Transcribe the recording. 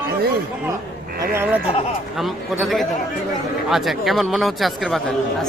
আমি আমরা থেকে। কোথা থেকে? আচ্ছা, কেমন মনে হচ্ছে আজকের বাজার?